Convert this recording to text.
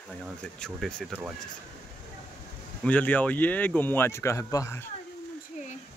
यहाँ से छोटे से दरवाजे से। तुम जल्दी आओ, ये गोमू आ चुका है बाहर। मुझे।